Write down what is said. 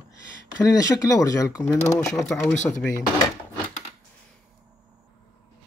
خلينا شكله وارجع لكم لأنه شغلته عويصة تبين.